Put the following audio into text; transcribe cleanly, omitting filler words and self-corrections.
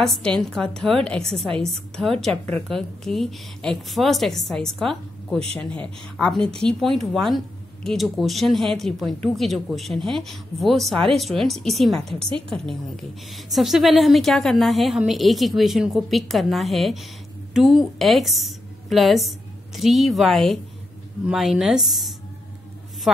Class 10th का third exercise, third chapter का की एक फर्स्ट एक्सरसाइज का क्वेश्चन है। आपने 3.1 के जो क्वेश्चन है, 3.2 के जो क्वेश्चन है, वो सारे स्टूडेंट्स इसी मेथड से करने होंगे। सबसे पहले हमें क्या करना है, हमें एक इक्वेशन को पिक करना है, 2x + 3y -